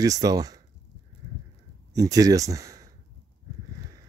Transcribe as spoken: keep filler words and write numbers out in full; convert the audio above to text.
Стало. Интересно.